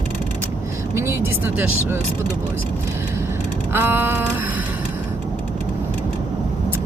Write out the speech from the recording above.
Мені дійсно теж сподобалось.